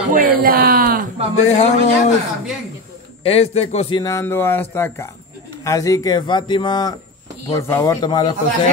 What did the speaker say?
Dejamos este cocinando hasta acá. Así que Fátima, por favor, toma los consejos.